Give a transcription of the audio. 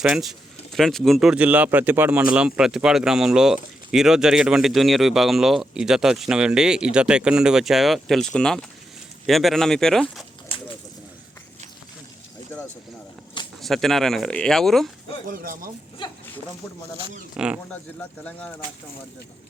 Friends Guntur జిల్లా ప్రత్తిపాడు మండలం ప్రత్తిపాడు గ్రామంలో ఈరోజు జరిగేటువంటి జూనియర్ విభాగంలో ఈ జత వచ్చినవండి. ఈ జత ఎక్కడి నుండి వచ్చాయో తెలుసుకుందాం. ఏం పేరన్నా మీ పేరు? సత్యనారాయణ గారు. యా ఊరు? గ్రామం, గుర్రంపూడి మండలం, నల్గొండ జిల్లా, తెలంగాణ రాష్ట్రం వారి జత.